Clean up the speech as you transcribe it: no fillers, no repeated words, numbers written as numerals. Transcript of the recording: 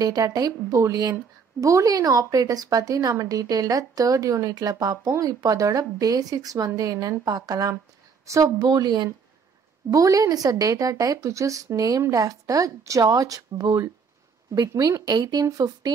Data type Boolean. Boolean operators பற்றி நம்ம டீட்டெயில்டாக தேர்ட் யூனிட்டில் பார்ப்போம். இப்போ அதோட பேசிக்ஸ் வந்து என்னன்னு பார்க்கலாம். So Boolean is a data type which is named after George Boole between 1850.